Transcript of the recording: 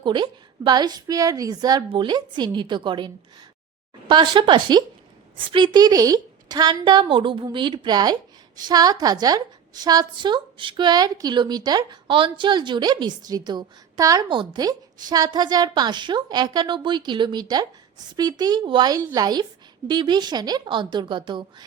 করে biosphere reserve বলে চিহ্নিত করেন। পাশাপাশি স্পিতির এই ঠান্ডা মরুভূমির প্রায় ৭,৭০০ স্কোয়ার কিলোমিটার অঞ্চল জুড়ে বিস্তৃত। তার মধ্যে ৭,৫৯১ kilometre Spiti wild life ডিভিশনের অন্তর্গত।